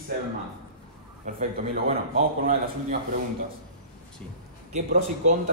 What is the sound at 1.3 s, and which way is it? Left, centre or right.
Speech, right.